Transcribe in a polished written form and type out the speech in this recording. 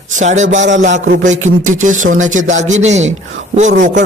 12.5 लाख रुपये किमतीचे सोन्याचे दागिने व रोकड.